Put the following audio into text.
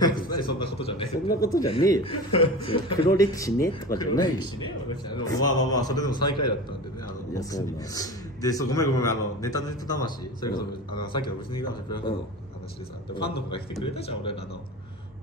何そんなことじゃねえ。そんなことじゃねえよ。その黒歴史ねとかじゃないよ。歴史ね、別に。まあまあまあ、それでも最下位だったんでね。いや、そうなん。で、そう、ごめんごめん、ネタネタ魂、それこそ、さっきの物理魂プラスの話でさ、でファンの子が来てくれたじゃん、俺らの。